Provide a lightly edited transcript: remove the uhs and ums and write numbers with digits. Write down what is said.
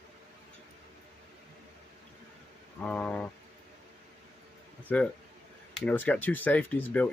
That's it. You know, it's got two safeties built